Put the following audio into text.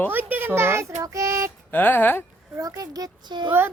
ওই দেখেন guys, rocket. হ্যাঁ হ্যাঁ, রকেট গেছে।